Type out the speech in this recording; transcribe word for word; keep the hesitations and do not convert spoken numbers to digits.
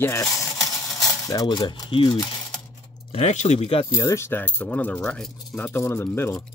Yes, that was a huge. And actually, we got the other stack, the one on the right, not the one in the middle.